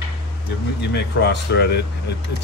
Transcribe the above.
You may cross thread it.